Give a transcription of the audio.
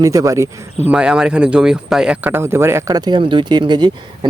নিতে পারি। আমার এখানে জমি প্রায় এক কাঠা হতে পারে, এক কাঠা থেকে আমি 2-3 কেজি।